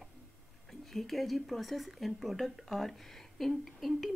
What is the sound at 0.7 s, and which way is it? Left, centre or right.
Speech, centre.